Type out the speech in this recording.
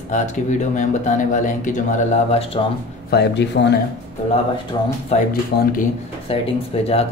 आज की वीडियो में हम बताने वाले हैं कि जो हमारा लावा storm 5G phone है, तो लावा storm 5G phone की सेटिंग्स पे जाकर।